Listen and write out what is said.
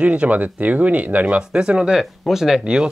日までっていう風になります。ですので、もしね、利用